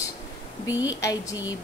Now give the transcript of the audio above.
B-I-G.